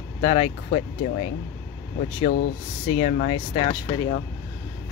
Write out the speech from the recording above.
That I quit doing, which you'll see in my stash video.